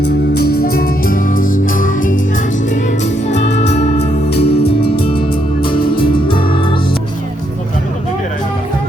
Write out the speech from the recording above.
Zamieszkaj w każdym z nas. Dobra, no to wybieraj.